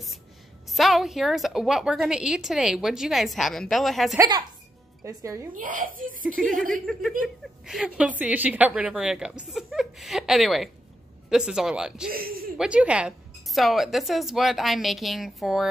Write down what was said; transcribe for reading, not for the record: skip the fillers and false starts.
So here's what we're gonna eat today. What'd you guys have? And Bella has hiccups. Did I scare you? Yes, you scared me. We'll see if she got rid of her hiccups. Anyway, this is our lunch. What'd you have? So this is what I'm making for